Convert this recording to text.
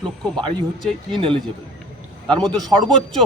লক্ষ বাড়ি হচ্ছে ইনএলিজেবল। তার মধ্যে সর্বোচ্চ।